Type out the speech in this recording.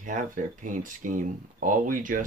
Have their paint scheme. All we just